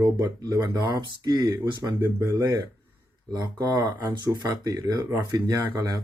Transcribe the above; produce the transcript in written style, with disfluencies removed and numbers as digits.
โรเบิร์ตเลวันดอฟสกี้อุสมันเดมเบเล่ แล้วก็อันซูฟาติหรือราฟินยาก็แล้ว